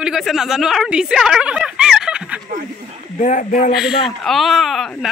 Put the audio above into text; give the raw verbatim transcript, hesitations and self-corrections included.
বুলি কৈছে, নাজানো আৰু, দিছে আৰু। অঁ।